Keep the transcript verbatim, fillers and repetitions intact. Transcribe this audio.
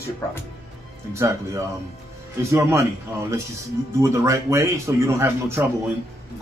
Your property. Exactly. Um, it's your money. Uh, let's just do it the right way so you don't have no trouble in.